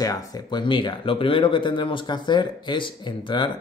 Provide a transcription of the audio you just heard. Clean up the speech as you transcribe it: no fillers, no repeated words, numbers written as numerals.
Se hace? Pues mira, lo primero que tendremos que hacer es entrar